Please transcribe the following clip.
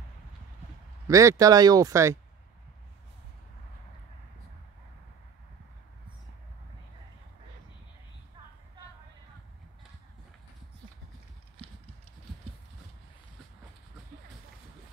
Végtelen jó fej.